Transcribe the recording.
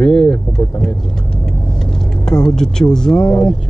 Comportamento. Carro de tiozão. Carro de